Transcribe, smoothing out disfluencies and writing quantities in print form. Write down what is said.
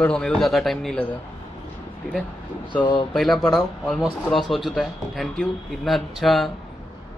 होने तो ज़्यादा टाइम नहीं लगा, ठीक है। सो पहला पड़ाव ऑलमोस्ट क्रॉस हो चुका है। Thank you इतना अच्छा।